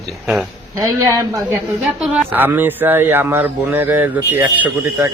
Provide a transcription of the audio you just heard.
হ্যাঁ। আমি চাই আমার বোনের যদি 100 কোটি টাকা।